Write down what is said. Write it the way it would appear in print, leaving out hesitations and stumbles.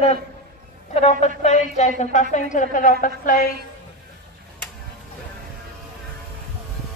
The pit office, please. Jason Fussing to the pit office, please.